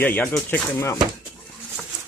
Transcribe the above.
Yeah, y'all go check them out, man.